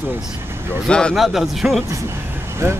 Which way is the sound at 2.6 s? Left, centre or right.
Right.